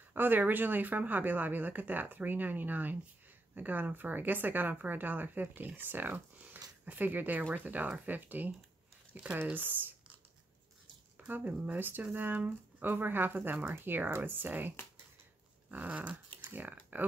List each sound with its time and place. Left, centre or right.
0.1 s speech: right
9.5 s speech: right
11.2 s speech: right
15.7 s speech: right